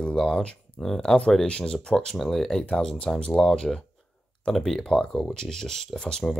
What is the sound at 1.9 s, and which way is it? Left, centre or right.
Speech, centre.